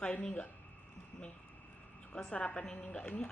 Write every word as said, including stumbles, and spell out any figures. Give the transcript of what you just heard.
Ini enggak? Nih, suka sarapan ini enggak? Ini.